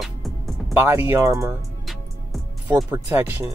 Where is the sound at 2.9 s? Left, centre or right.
Centre.